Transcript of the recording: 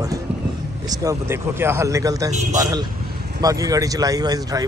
इसका देखो क्या हल निकलता है। बहरहाल बाकी गाड़ी चलाई वाइज ड्राइव।